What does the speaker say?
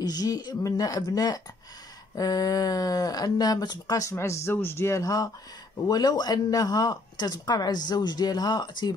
يجي منها أبناء، انها ما تبقاش مع الزوج ديالها، ولو انها تتبقى مع الزوج ديالها.